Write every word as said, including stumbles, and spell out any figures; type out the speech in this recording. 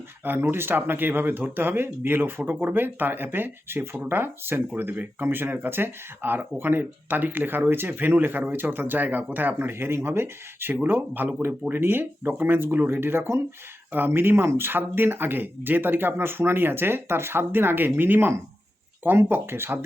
নোটিশটা আপনাকে এভাবে ধরতে হবে, বিএলও ফটো করবে, তার অ্যাপে সেই ফটোটা সেন্ড করে দেবে কমিশনের কাছে। আর ওখানে তারিখ লেখা রয়েছে, ভেন্যু লেখা রয়েছে, অর্থাৎ জায়গা কোথায় আপনার হিয়ারিং হবে, সেগুলো ভালো করে পড়ে নিয়ে ডকুমেন্টসগুলো রেডি রাখুন। মিনিমাম সাত দিন আগে, যে তারিখে আপনার শুনানি আছে তার সাত দিন আগে, মিনিমাম কমপক্ষে সাত।